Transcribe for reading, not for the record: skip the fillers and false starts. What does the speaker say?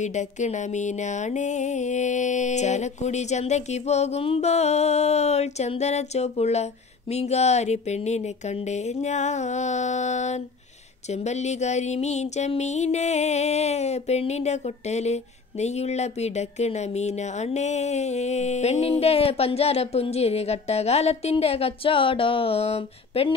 പിടക്കണ മീനാണേ. ചാലക്കുടി ചന്തയ്ക്ക് പോകുമ്പോൾ ചന്ദനച്ചോപ്പുള്ള മീൻകാരി പെണ്ണിനെ കണ്ടേ ഞാൻ. ചെമ്പല്ലി കരിമീൻ ചെമ്മീനേ പെണ്ണിന്റെ കൊട്ടല് നെയ്യുള്ള പിടക്കണ മീനാണേ. പെണ്ണിന്റെ പഞ്ചാര പുഞ്ചിരി കട്ടകാലത്തിന്റെ കച്ചോടം. പെണ്ണി.